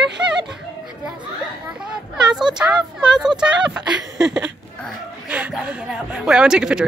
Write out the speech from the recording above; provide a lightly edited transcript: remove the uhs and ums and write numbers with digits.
Head. Mazel tov, mazel tov. Okay, I've got to get out. Wait, I want to take a picture.